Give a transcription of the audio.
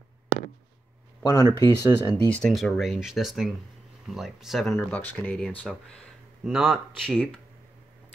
100 pieces, and these things are ranged. This thing, like 700 bucks Canadian, so not cheap.